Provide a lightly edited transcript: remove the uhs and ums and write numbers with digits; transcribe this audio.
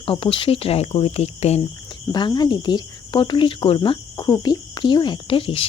অবশ্যই ট্রাই করে দেখবেন। বাঙালিদের পটলের কোরমা খুবই প্রিয় একটা রেসিপি।